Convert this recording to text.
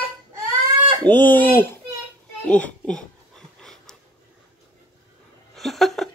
오! 오, 오.